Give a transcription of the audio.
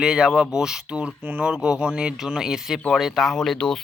যাওয়া বস্তুর পুনর্গ্রহণের জন্য এসে পড়ে, তাহলে।